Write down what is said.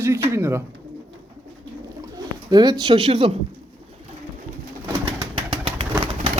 2000 lira. Evet, şaşırdım.